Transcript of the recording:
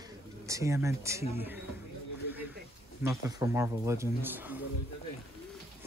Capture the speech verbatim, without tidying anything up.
T M N T. Nothing for Marvel Legends.